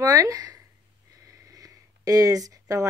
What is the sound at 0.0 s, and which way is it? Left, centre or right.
Speech, right.